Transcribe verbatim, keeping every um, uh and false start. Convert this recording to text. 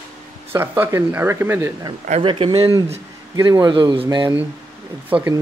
So I fucking, I recommend it. I, I recommend getting one of those, man. It fucking.